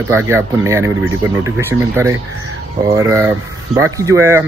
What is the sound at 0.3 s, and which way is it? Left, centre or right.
Speech, centre.